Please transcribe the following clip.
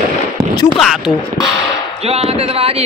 चुका तो। जो आतिशबाजी।